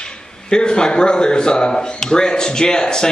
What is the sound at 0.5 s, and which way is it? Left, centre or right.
Speech, left.